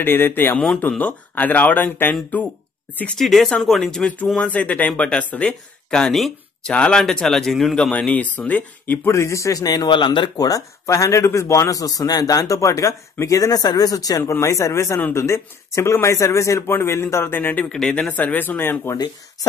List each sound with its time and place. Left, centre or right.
0.0 s speech: left
3.2 s speech: centre
4.4 s speech: left; by 7.7 s centre
7.7 s speech: centre
9.1 s speech: left
14.2 s speech: left
17.6 s speech: centre
17.9 s speech: left